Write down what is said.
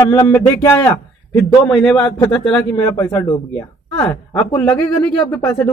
MLM में दे के आया, फिर 2 महीने बाद पता चला कि मेरा पैसा डूब गया। हाँ, आपको लगेगा नहीं कि आपके पैसे।